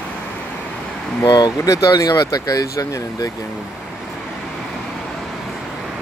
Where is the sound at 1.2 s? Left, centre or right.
Left.